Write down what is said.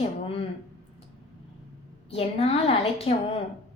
என்னால் அழைக்கவும்.